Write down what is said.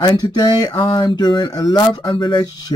And today I'm doing a love and relationship.